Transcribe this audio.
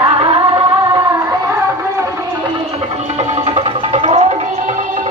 अब देखी।